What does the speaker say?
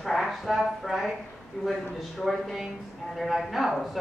Trash stuff, right? You wouldn't destroy things. And they're like, no.